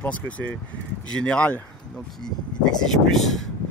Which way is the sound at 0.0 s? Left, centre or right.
Centre.